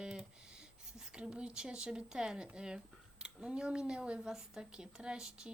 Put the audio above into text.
Subskrybujcie, żeby no nie ominęły was takie treści.